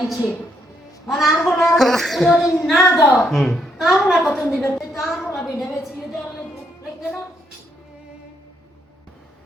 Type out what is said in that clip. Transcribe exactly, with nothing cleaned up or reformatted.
মানে আর হলো যদি না দাও হুম। তাহলে কত দিবে? তার হলা বেডে বেশি দেওয়ার লাগবে না।